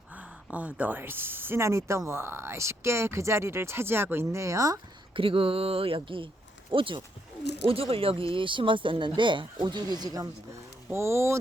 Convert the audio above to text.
널씬하니 또 멋있게 그 자리를 차지하고 있네요. 그리고 여기 오죽을 여기 심었었는데 오죽이 지금 오.